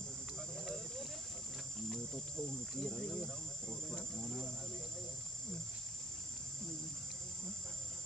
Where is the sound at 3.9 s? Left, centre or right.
Centre.